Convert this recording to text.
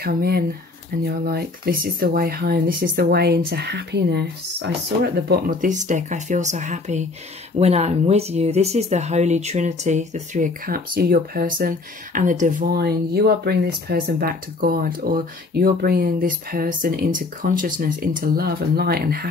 Come in and you're like, this is the way home. This is the way into happiness. I saw at the bottom of this deck, I feel so happy when I'm with you. This is the Holy Trinity, the Three of Cups, you, your person, and the divine. You are bringing this person back to God, or you're bringing this person into consciousness, into love and light and happiness.